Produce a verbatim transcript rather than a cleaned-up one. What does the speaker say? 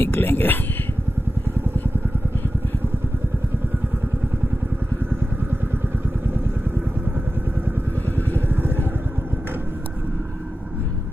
निकलेंगे।